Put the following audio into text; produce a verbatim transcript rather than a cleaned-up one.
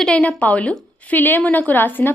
పౌలు ఫిలేమోనుకు రాసిన.